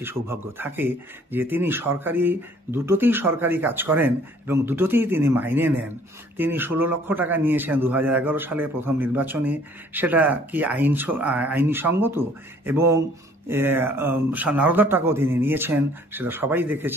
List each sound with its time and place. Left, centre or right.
0.0 s speech: centre